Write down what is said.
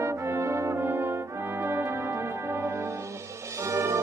(no speech)